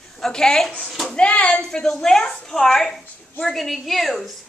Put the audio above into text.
Okay? Then for the last part, we're going to use